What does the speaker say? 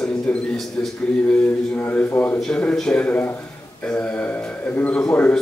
Interviste, scrivere, visionare le foto, eccetera, eccetera, è venuto fuori questo.